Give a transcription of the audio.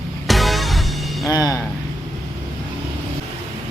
Nah.